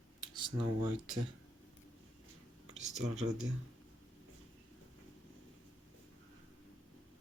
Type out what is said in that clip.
Snow White, Crystal Redy.